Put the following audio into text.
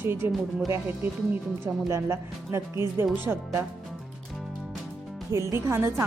जे मुरमुरे आहेत ते तुम्ही तुमच्या मुलांना नक्कीच देऊ शकता. हेल्दी खाणं.